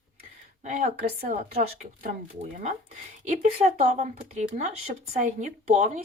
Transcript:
Ми його красиво трошки втрамбуємо. І після того вам потрібно, щоб цей гніт повністю.